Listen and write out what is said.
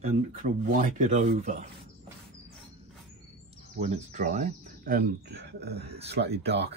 And kind of wipe it over when it's dry and slightly darker.